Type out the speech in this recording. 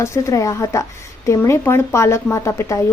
ઉપસ્થિત રહ્યા હતા. તેમણે પણ પાલક માતા પિતા.